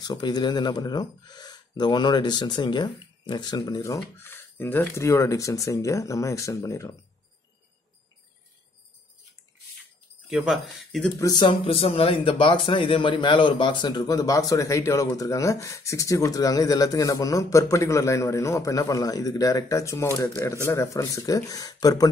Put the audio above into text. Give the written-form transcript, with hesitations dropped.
So இப்போ இதுலேருந்து என்ன பண்ணிடுறோம், இந்த 1ஓட டிஸ்டன்ஸை இங்கே எக்ஸ்டெண்ட் பண்ணிடுறோம், இந்த 3ஓட டிஸ்டன்ஸை இங்கே நம்ம எக்ஸ்டெண்ட் பண்ணிடுறோம். ஓகேப்பா, இது ப்ரிசம்னால இந்த பாக்ஸ்னா இதே மாதிரி மேலே ஒரு பாக்ஸ் இருக்கும். இந்த பாக்ஸோட ஹைட் எவ்வளோ கொடுத்துருக்காங்க, 60 கொடுத்துருக்காங்க. இது எல்லாத்துக்கும் என்ன பண்ணணும், பெர்பெண்டிகுலர் லைன் வரையணும். அப்போ என்ன பண்ணலாம், இதுக்கு டைரெக்டாக சும்மா ஒரு இடத்துல ரெஃபரன்ஸுக்கு.